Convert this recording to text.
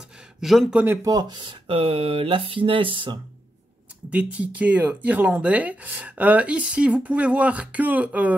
Je ne connais pas la finesse des tickets irlandais. Ici, vous pouvez voir que